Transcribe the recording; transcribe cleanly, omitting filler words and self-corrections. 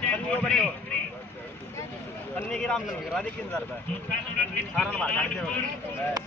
पन्नी की राम करवा दी 21,000 रुपये सारा बाहर काट दे।